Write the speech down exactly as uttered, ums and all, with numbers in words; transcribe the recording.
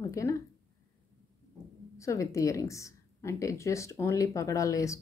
ఓకేనా? So with ear rings, అంటే just only పగడాలు వేసుకు.